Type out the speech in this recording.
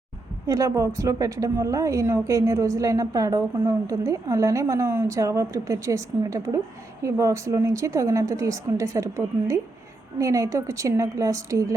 ఇలా బాక్స్లో పెట్టడం వల్ల ఈ నూక ఎన్ని రోజులైనా పాడవకుండా ఉంటుంది. అలానే మనం జావా ప్రిపేర్ చేసుకునేటప్పుడు ఈ బాక్స్లో నుంచి తగినంత తీసుకుంటే సరిపోతుంది. నేనైతే ఒక చిన్న గ్లాస్ టీ.